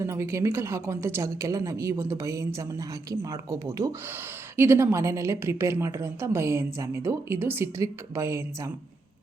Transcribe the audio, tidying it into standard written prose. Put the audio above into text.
ನಾವು ಈ ಕೆಮಿಕಲ್ ಹಾಕುವಂಥ ಜಾಗಕ್ಕೆಲ್ಲ ನಾವು ಈ ಒಂದು ಬಯೋ ಎನ್ಜೈಮನ್ನು ಹಾಕಿ ಮಾಡ್ಕೋಬೋದು. ಇದನ್ನು ಮನೆಯಲ್ಲೇ ಪ್ರಿಪೇರ್ ಮಾಡಿರೋಂಥ ಬಯೋ ಎನ್ಜೈಮ್ ಇದು. ಇದು citric bio enzyme.